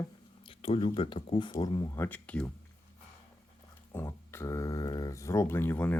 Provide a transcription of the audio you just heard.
Хто любить таку форму гачків. От, зроблені вони.